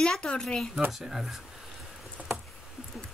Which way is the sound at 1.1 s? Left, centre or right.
Centre.